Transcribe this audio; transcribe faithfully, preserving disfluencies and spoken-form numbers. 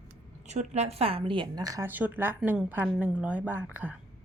ชุดละสามเหรียญนะคะ ชุดละหนึ่งพันหนึ่งร้อยบาทค่ะ